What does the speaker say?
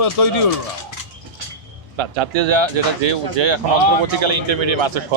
তৈরি হলো না। না, জাতীয় যেটা যে এখন অন্তর্বর্তীকালে ইন্টারমিডিয়েট আছে।